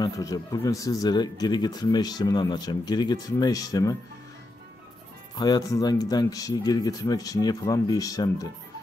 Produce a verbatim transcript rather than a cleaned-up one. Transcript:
Hoca. Bugün sizlere geri getirme işlemini anlatacağım. Geri getirme işlemi hayatınızdan giden kişiyi geri getirmek için yapılan bir işlemdir.